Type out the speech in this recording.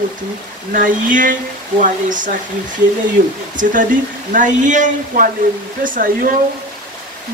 Mutu na ye koale sacrifier yo, c'est-à-dire na ye koale pesa yo.